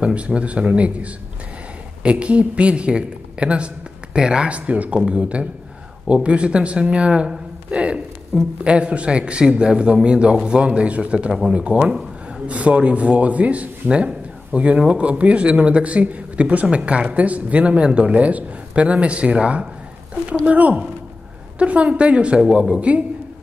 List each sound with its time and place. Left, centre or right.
0.0 s speech: right
8.3 s speech: centre
8.6 s speech: right
22.8 s speech: right